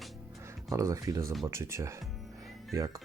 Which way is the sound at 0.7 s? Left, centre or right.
Right.